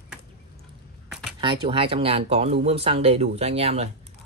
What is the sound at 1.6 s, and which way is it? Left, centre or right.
Speech, centre.